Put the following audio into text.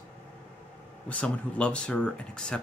with someone who loves her and accepts.